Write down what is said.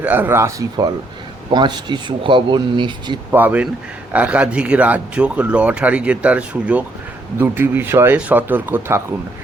রাশিফল। 5টি সুখবর নিশ্চিত পাবেন। একাধিক রাজযোগ, লটারি জেতার সুযোগ, দুটি বিষয়ে সতর্ক থাকুন।